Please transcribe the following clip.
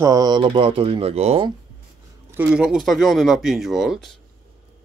Laboratoryjnego, który już mam ustawiony na 5 V.